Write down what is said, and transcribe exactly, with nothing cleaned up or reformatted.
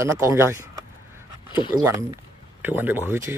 Nó con dây. Chụp cái hoành, cái hoành để bự chứ.